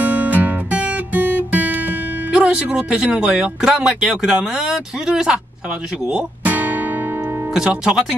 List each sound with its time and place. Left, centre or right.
0.0 s music: right
2.3 s speech: centre
6.0 s music: right
7.5 s speech: centre